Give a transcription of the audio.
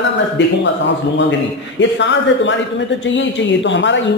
मैं देखूंगा सांस लूंगा कि नहीं। ये सांस है तुम्हारी, तुम्हें तो चाहिए ही चाहिए। तो हमारा।